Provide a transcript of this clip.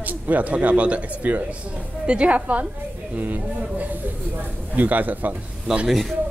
We are talking about the experience. Did you have fun? You guys had fun, not me.